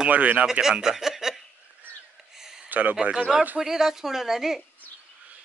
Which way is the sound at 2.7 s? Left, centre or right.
Right.